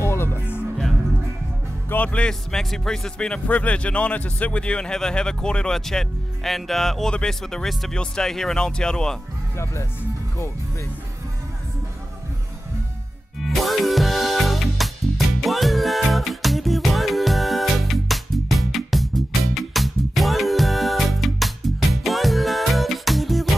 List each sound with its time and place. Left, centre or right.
0.0 s music: left
2.0 s speech: centre
3.2 s speech: left
13.4 s music: centre